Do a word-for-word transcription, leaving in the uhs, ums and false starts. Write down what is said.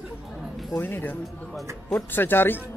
Oh, ini dia. Put, saya cari.